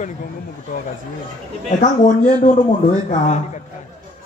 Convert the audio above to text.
Eka ngwonie ndũndũ mũndũ wĩkaa.